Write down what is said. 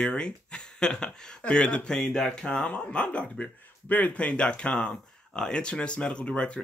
Barry, burythepain.com. I'm Dr. Barry, burythepain.com, internist, medical director.